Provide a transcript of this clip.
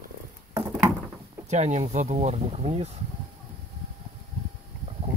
Тянем задворник вниз.